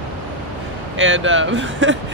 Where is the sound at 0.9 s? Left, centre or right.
Right.